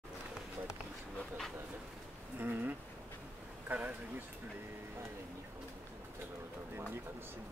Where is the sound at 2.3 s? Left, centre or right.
Right.